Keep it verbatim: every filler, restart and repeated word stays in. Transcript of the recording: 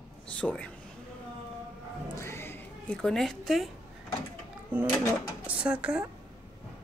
Sube. Y con este uno lo saca.